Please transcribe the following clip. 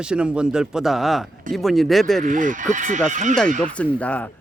하시는 분들보다 이분이 레벨이 급수가 상당히 높습니다.